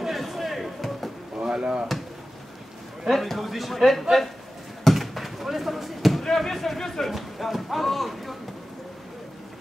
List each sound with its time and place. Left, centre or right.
0.1 s music: centre
1.4 s chop: right
3.1 s speech: centre
4.8 s basketball bounce: centre
6.2 s speech: centre
7.1 s speech: centre